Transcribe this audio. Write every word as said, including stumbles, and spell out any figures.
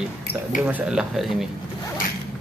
Tak ada masalah kat sini.